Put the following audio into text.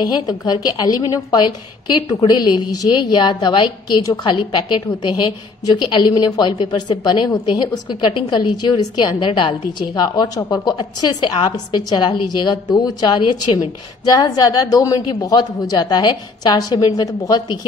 हैं तो घर के एल्यूमिनियम फॉइल के टुकड़े ले लीजिए या दवाई के जो खाली पैकेट होते हैं जो कि aluminium foil paper से बने होते हैं उसको कटिंग कर लीजिए और इसके अंदर डाल दीजिएगा और चॉपर को अच्छे से आप इस पे चला लीजिएगा 2, 4 या 6 मिनट, ज्यादा से ज्यादा 2 मिनट ही बहुत हो जाता है। 4-6 मिनट में तो बहुत तीखी।